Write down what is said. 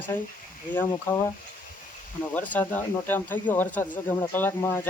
છે વિયામો ખાવા. અને વરસાદનો ટાઈમ થઈ ગયો. વરસાદ જો કે હમણાં કલાકમાં.